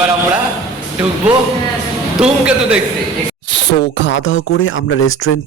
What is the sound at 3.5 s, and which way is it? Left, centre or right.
Speech, left.